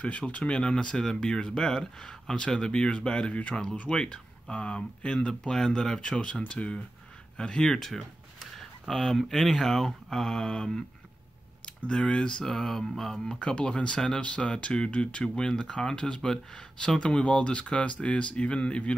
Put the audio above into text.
To me, and I'm not saying that beer is bad. I'm saying that beer is bad if you're trying to lose weight in the plan that I've chosen to adhere to. Anyhow, there is a couple of incentives to win the contest, but something we've all discussed is even if you